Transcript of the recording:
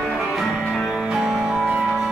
(no speech)